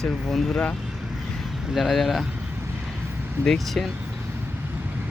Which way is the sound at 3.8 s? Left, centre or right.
Centre.